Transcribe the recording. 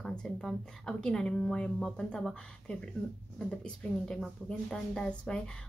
Consent form. अब किनभने म पनि त अब फेब्रुअरी, मतलब स्प्रिङ इन्टेकमा पुगेँ नि त, अनि that's why.